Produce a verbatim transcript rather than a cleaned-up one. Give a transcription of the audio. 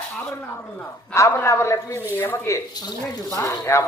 ఆభరణ ఆభరణ. ఆపర్ణ ఆపర్ణ లక్ష్మి మీ అమ్మకి. ఏంటి?